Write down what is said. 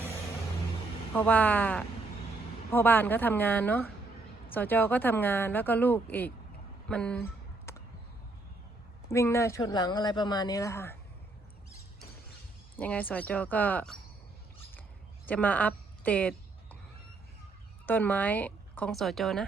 เพราะว่า พ่อบ้านก็ทำงานเนาะสจก็ทำงานแล้วก็ลูกอีก มัน วิ่งหน้าชนหลังอะไรประมาณนี้แหละค่ะ ยังไงสจก็ จะมาอัปเดต ต้นไม้ของสจนะ